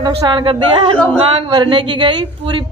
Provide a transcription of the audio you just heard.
नुकसान कर दिया, मांग भरने की गई पूरी।